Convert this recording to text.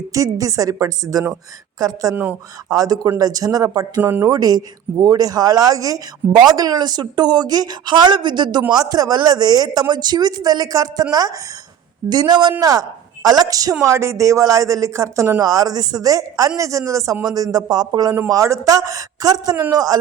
ತಿದ್ದಿ ಸರಿಪಡಿಸಿದನು. ಕರ್ತನು ಆದುಕೊಂಡ ಜನರ ಪಟ್ಟಣವನ್ನು ನೋಡಿ ಗೋಡೆ ಹಾಳಾಗಿ ಬಾಗಿಲುಗಳು ಸುಟ್ಟು ಹೋಗಿ ಹಾಳು ಬಿದ್ದದ್ದು ಮಾತ್ರವಲ್ಲದೆ, ತಮ್ಮ ಜೀವಿತದಲ್ಲಿ ಕರ್ತನ ದಿನವನ್ನು ಅಲಕ್ಷ್ಯ ಮಾಡಿ ದೇವಾಲಯದಲ್ಲಿ ಕರ್ತನನ್ನು ಆರಾಧಿಸದೆ ಅನ್ಯ ಜನರ ಸಂಬಂಧದಿಂದ ಪಾಪಗಳನ್ನು ಮಾಡುತ್ತಾ ಕರ್ತನನ್ನು.